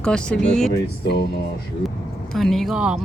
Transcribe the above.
ก็สวีท Machen wir jetzt hier noch ตอนนี้ก็ออก